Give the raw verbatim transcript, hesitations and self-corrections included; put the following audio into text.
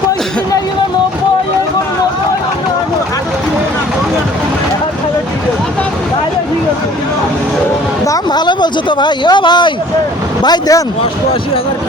দাম ভালো বলছো তো ভাই। ও ভাই, ভাই দেন। অষ্টআশি হাজার।